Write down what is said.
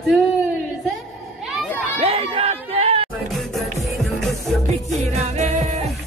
둘, 셋. 빛이 나네.